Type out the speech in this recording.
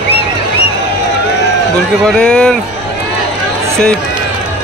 গোলকিপারের সেই।